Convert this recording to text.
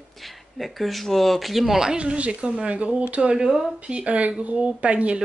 Fait que je vais plier mon linge, là. J'ai comme un gros tas là, puis un gros panier là.